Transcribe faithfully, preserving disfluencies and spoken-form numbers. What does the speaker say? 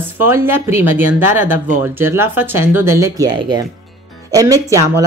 Sfoglia prima di andare ad avvolgerla facendo delle pieghe e mettiamola.